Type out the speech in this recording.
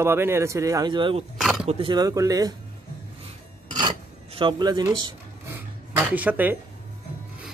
ভালোভাবে নেড়ে ছেড়ে আমি যেভাবে করতে সেভাবে করলে সবগুলা জিনিস মাটির সাথে।